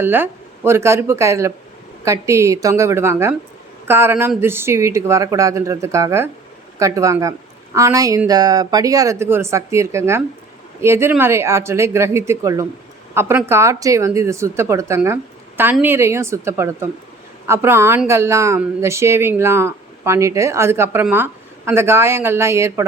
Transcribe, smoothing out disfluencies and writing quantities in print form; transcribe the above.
ஒரு கருப்பு கயிறில் கட்டி தொங்க விடுவாங்க. காரணம், திருஷ்டி வீட்டுக்கு வரக்கூடாதுன்றதுக்காக கட்டுவாங்க. ஆனால் இந்த படிகாரத்துக்கு ஒரு சக்தி இருக்குங்க. எதிர்மறை ஆற்றலை கிரகித்து கொள்ளும். அப்புறம் காற்றை வந்து இது சுத்தப்படுத்துங்க, தண்ணீரையும் சுத்தப்படுத்தும். அப்புறம் ஆண்கள்லாம் இந்த ஷேவிங்லாம் பண்ணிவிட்டு அதுக்கப்புறமா அந்த காயங்கள்லாம் ஏற்படும்.